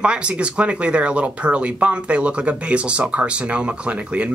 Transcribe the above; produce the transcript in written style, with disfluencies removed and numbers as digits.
Biopsy, because clinically they're a little pearly bump. They look like a basal cell carcinoma clinically. In